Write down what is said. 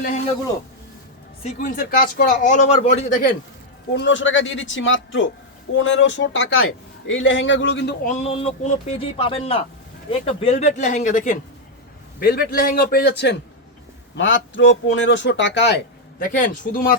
লেহেঙ্গাগুলো সিকুয়েন্সের কাজ করা, all over body. দেখেন 1500 টাকা দিয়ে দিচ্ছি, মাত্র 1500 টাকায়। এই লেহেঙ্গাগুলো কিন্তু অন্য অন্য কোনো পেজেই পাবেন না। এই একটা ভেলভেট লেহেঙ্গা দেখেন, ভেলভেট লেহেঙ্গা পেয়ে যাচ্ছেন মাত্র 1500 টাকায়। দেখেন শুধুমাত্র।